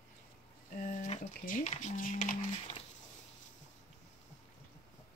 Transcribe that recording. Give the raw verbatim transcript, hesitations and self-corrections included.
Uh, okay. Um,